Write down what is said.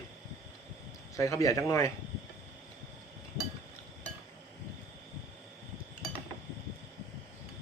ใส่ข้าวเบียร์จักหน่อย